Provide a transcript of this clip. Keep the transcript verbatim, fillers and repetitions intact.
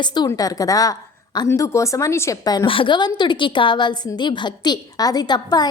చేస్తూ ఉంటారు కదా, అందుకోసమని చెప్పాను. భగవంతుడికి కావాల్సింది భక్తి, అది తప్ప.